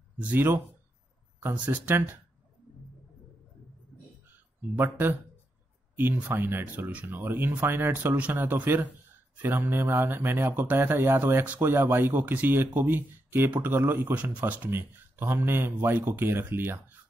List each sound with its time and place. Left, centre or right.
0.2 s speech: right
4.3 s a sound: right
6.2 s speech: right